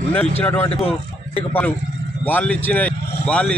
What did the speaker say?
ఇచ్చినటువంటి వాళ్ళు ఇచ్చిన వాళ్ళు.